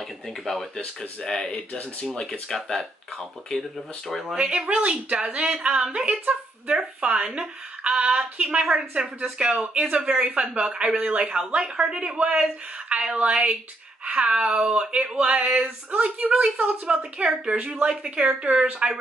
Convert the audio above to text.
I can think about with this, because it doesn't seem like it's got that complicated of a storyline. It really doesn't. They're fun. Keep My Heart in San Francisco is a very fun book. I really like how lighthearted it was. I liked how it was, like, you really felt about the characters. You like the characters. I